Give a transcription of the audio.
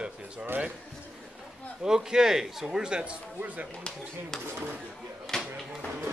Is, all right? Okay, so where's that one container we stored it? Yeah, grab one of those.